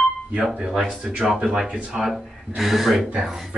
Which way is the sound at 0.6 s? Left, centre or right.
Centre.